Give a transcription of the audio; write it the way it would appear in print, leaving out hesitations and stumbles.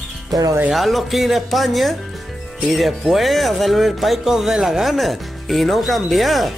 Pero dejarlo aquí en España y después hacerlo en el país que os dé la gana y no cambiar.